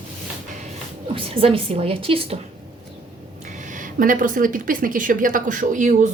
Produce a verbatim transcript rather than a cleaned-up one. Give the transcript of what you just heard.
Ось, замісила я тісто. Мене просили підписники, щоб я також і.